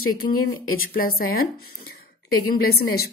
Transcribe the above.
Taking in H plus ion, taking place in H.